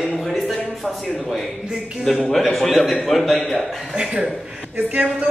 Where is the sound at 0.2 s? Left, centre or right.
Centre.